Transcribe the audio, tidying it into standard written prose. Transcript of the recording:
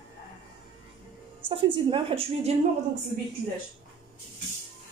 صافي نزيد معاه واحد شوية ديال الماء وغادي نغسل به الثلاجة.